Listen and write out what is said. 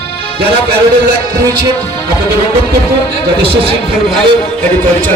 যারা প্যারেডের দায়িত্বে রয়েছেন, আপনাদের অনুরোধ করবো যাতে সুশৃঙ্খলভাবে এটি পরিচালনা।